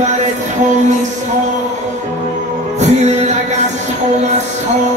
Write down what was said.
Told me so. Feeling like I sold my soul.